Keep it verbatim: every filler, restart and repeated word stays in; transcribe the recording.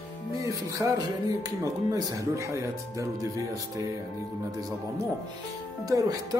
Mais في الخارج يعني كيما قلنا يسهلوا الحياة، داروا des V S T، يعني قلنا des abonnements، وداروا حتى.